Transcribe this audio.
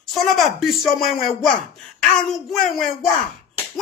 Sọlọ́bà bísí ọmọ ẹ̀wọ̀n wà, arúgbó ẹ̀wọ̀n wà.